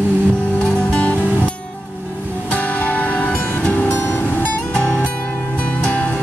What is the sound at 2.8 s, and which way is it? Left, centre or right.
Music, left.